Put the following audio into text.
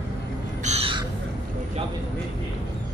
Jump in the mid here.